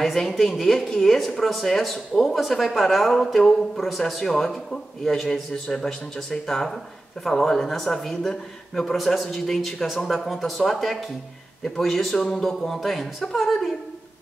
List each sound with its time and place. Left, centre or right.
0.0 s speech: centre
8.9 s speech: centre